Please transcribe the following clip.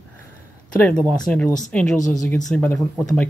Today, the Los Angeles Angels, as you can see by the front with the Mike.